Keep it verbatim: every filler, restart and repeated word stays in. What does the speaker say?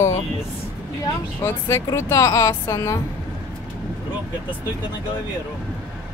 Yes. Оце крута асана. Ромка, это стойка на голове, Ром.